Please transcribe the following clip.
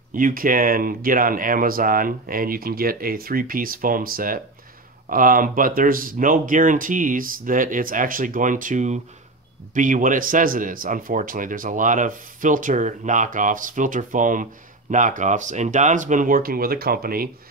You can get on Amazon and you can get a three-piece foam set. But there's no guarantees that it's actually going to be what it says it is, unfortunately. There's a lot of filter knockoffs, filter foam knockoffs, and Don's been working with a company.